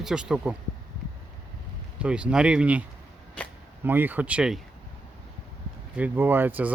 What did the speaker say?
Цю штуку. Тобто на рівні моїх очей відбувається.